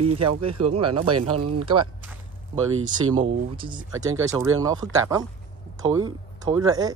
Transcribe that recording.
Đi theo cái hướng là nó bền hơn các bạn, bởi vì xì mù ở trên cây sầu riêng nó phức tạp lắm, thối rễ.